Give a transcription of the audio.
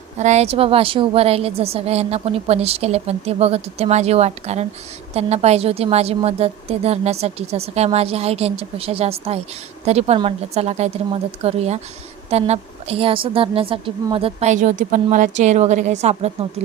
रायाचे बाबा असे उभं राहिले जसं काय ह्यांना कोणी पनिश केले, पण ते बघत होते माझी वाट, कारण त्यांना पाहिजे होती माझी मदत ते धरण्यासाठी. जसं काय माझी हाईट ह्यांच्यापेक्षा जास्त आहे, तरी पण म्हटलं चला काहीतरी मदत करूया त्यांना. हे असं धरण्यासाठी मदत पाहिजे होती, पण मला चेअर वगैरे काही सापडत नव्हती.